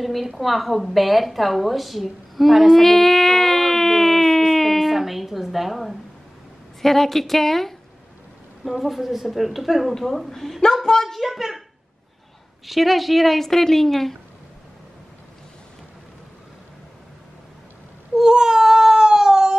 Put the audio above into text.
Dormir com a Roberta hoje para saber todos os pensamentos dela? Será que quer? Não vou fazer essa pergunta. Tu perguntou? Não podia perguntar. Gira, gira, estrelinha. Uou!